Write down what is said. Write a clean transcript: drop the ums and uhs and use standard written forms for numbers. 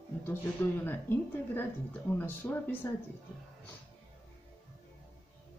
Então, eu dou uma integradita, uma suavizadita.